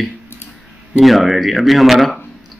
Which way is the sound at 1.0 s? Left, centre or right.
Centre.